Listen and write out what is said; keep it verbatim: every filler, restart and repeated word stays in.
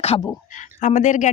খাবো। আমাদের।